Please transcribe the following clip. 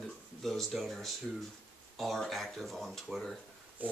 Those donors who are active on Twitter.